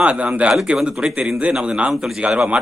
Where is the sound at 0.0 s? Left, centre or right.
Right.